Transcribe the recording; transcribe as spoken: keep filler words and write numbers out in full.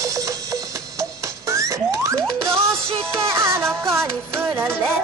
どうしてあの子に振られ。